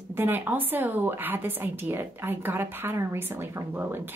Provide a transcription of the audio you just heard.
Then I also had this idea. I got a pattern recently from Lolin.